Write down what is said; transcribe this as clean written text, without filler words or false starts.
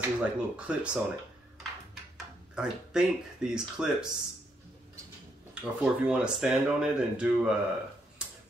These like little clips on it. I think these clips are for if you want to stand on it and do